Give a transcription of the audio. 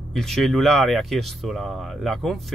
Il cellulare ha chiesto la conferma.